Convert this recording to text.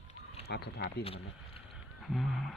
ปรับสภาพดินก่อนเนาะ